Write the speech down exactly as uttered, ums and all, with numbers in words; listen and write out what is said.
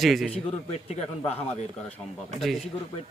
জি, জি। দেশি গরুর পেট থেকে এখন ব্রাহ্মা বের করা সম্ভব। একটা দেশি গরুর পেট।